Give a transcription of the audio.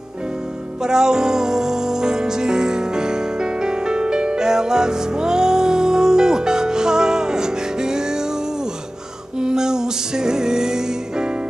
Pra onde elas vão? Ah, eu não sei.